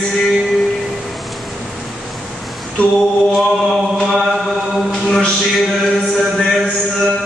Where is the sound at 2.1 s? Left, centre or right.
Centre.